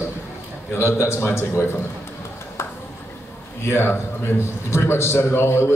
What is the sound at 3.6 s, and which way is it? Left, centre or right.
A man's voice, left.